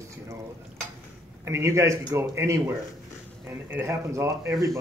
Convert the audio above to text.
You know, I mean, you guys could go anywhere, and it happens all everybody.